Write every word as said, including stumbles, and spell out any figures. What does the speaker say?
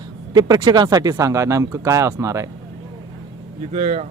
ते प्रेक्षकांसाठी सांगा, नेमकं काय असणार आहे? इथं.